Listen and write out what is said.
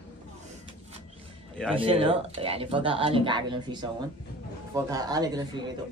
يعني شنو؟ يعني فوقها أنا قاعد أقول لهم شو يسوون، فوقها أنا أقول لهم شو يريدون.